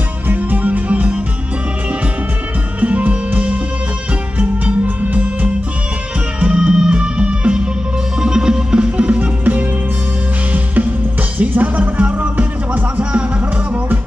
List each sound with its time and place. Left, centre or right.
0.3 s music: right
2.8 s music: right
4.8 s music: right
6.4 s music: right